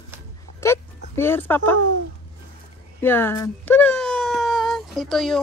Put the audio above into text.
Kijk, hier is papa. Yan. Tada! Ito yung